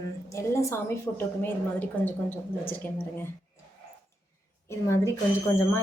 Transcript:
எல்லா சாமி ஃபோட்டோக்குமே இது மாதிரி கொஞ்சம் கொஞ்சம் வந்து வச்சுருக்கேன் பாருங்கள். இது மாதிரி கொஞ்சம் கொஞ்சமாக.